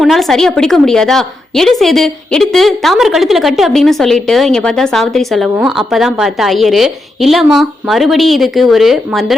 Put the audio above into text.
உன்னால சரியா பிடிக்க முடியாதா? எடு சேது, எடுத்து தாமரை கழுத்துல கட்டு அப்படின்னு சொல்லிட்டு இங்க பார்த்தா சாவித்திரி சொல்லவும் அப்பதான் பார்த்தா ஐயரு, இல்லம்மா மறுபடியும் இதுக்கு ஒரு மந்திரம்.